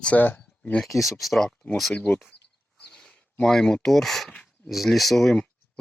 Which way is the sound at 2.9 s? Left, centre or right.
Centre.